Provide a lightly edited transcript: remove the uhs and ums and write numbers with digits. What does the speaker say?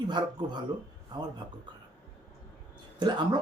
ভাগ্য ভালো, আমার ভাগ্য খারাপ। তাহলে আমরা।